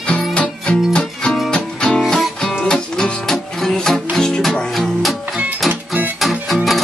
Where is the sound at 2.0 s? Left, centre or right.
Centre.